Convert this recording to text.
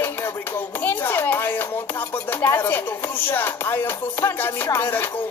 Into it. I am on top of the That's it. Flu shot. I am so sick, I need Punch it strong. medical.